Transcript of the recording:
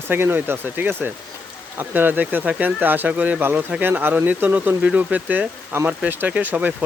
বেচা কিনা হইতাছে, ঠিক আছে? আপনারা দেখতে থাকেন, তা আশা করি ভালো থাকেন। আরও নিত্য নতুন ভিডিও পেতে আমার পেজটাকে সবাই।